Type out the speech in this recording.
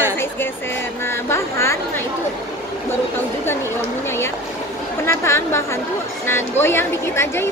Size geser. Nah, bahan, nah itu baru tahu juga nih ilmunya ya. Penataan bahan tuh, nah goyang dikit aja.